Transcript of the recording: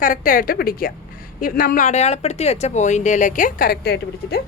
കറക്റ്റായിട്ട് പിടിക്കുക. നമ്മൾ അടയാളപ്പെടുത്തി വെച്ച പോയിന്റിലേക്ക് കറക്റ്റായിട്ട് പിടിച്ചിട്ട്.